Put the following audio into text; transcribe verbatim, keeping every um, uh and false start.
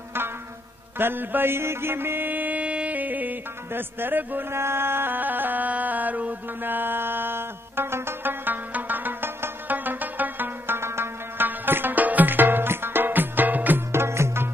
تل بهیږي مې د سترګو نه رودونه.